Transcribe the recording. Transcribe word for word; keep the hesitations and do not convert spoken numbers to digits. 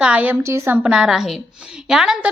कायमची संपणार आहे. यानंतर.